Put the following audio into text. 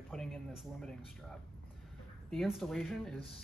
Putting in this limiting strap. The installation is